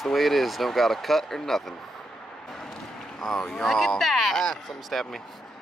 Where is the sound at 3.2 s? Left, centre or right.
Centre.